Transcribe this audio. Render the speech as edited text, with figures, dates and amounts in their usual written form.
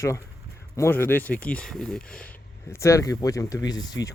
Що може, десь в якійсь церкві потім тобі зі свічку.